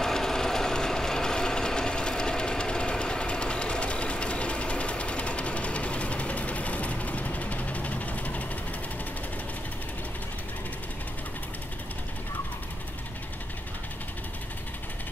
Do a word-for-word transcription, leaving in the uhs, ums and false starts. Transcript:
(no speech)